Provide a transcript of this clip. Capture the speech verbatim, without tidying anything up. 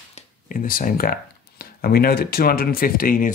In the same gap. And we know that two hundred and fifteen is